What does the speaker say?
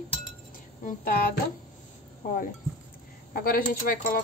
Untada. Olha. Agora a gente vai colocar.